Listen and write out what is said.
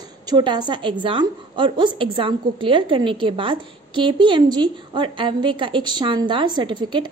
छोटा सा एग्ज़ाम और उस एग्ज़ाम को क्लियर करने के बाद KPMG और एमवे का एक शानदार सर्टिफिकेट।